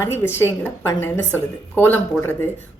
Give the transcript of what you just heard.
விஷயங்களை பண்ணுன்னு சொல்லுது. கோலம் போடுறது,